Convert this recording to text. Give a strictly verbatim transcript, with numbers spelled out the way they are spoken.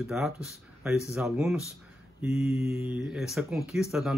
Candidatos, a esses alunos, e essa conquista da